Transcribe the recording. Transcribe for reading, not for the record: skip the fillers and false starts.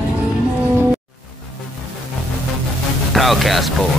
Powcast Sports.